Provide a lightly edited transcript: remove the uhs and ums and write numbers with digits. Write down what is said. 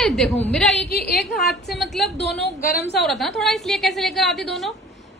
देखो मेरा एक ही एक हाथ से मतलब दोनों गर्म सा हो रहा था ना थोड़ा, इसलिए कैसे लेकर आती दोनों।